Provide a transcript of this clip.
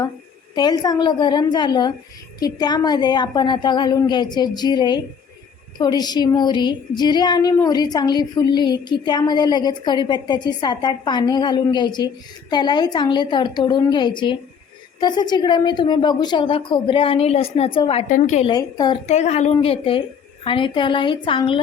तेल चांगलं गरम झालं की त्यामध्ये आपण आता घालून घ्यायचे जिरे, थोडीशी मोहरी. जिरे आणि मोहरी चांगली फुलली की त्यामध्ये लगेच कढीपत्त्याची 7-8 पाने घालून घ्यायची, त्यालाही चांगले तडतडून घ्यायची. तसंच इकडं मी तुम्ही बघू शकता खोबरे आणि लसणाचं वाटण केलं आहे, तर ते घालून घेते आणि त्यालाही चांगलं.